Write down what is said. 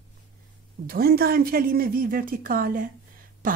Do e ndajmë fjalinë me vijë vertikale.